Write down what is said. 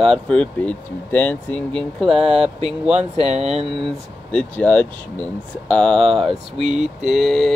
God forbid, through dancing and clapping one's hands, the judgments are sweetened.